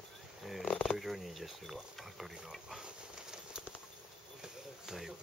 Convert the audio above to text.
徐々にですが、明かりがだいぶ。